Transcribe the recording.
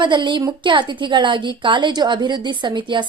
ಮುಖ್ಯ ಅತಿಥಿಗಳಾಗಿ ಕಾಲೇಜು ಅಭಿವೃದ್ಧಿ ಸಮಿತಿಯ.